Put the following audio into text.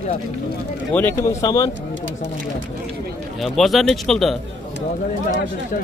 12 ming somon. Bozor nechi qildi? Bozor endi hozircha.